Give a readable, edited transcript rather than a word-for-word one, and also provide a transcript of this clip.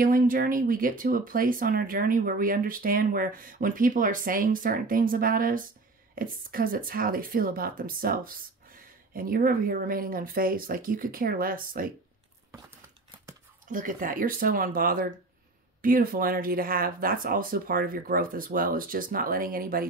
Healing journey, we get to a place on our journey where we understand where when people are saying certain things about us, it's because it's how they feel about themselves. And you're over here remaining unfazed, like you could care less. Like, look at that. You're so unbothered. Beautiful energy to have. That's also part of your growth as well, is just not letting anybody